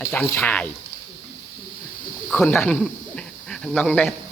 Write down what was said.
อาจารย์ชาย คนนั้น น้องแนท